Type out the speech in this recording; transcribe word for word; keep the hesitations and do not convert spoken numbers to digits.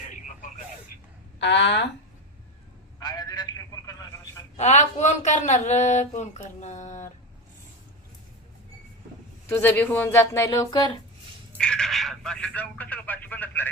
मग कोण करणार? आ? आया जरी असली कोण करणार का दुसरं? आ, कोण करणार र, कोण करणार? तुझं बी होऊन जात नाही लवकर. बाशी जाऊ कसं, बाशी बंद असणार आहे.